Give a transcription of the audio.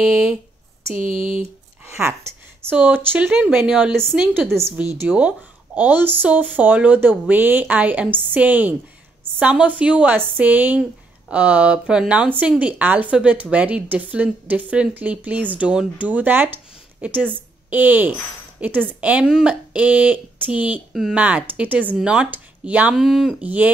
A, T, hat. So children, when you are listening to this video, also follow the way I am saying. Some of you are saying, pronouncing the alphabet very differently. Please don't do that. It is A. It is M-A-T, mat. It is not yum,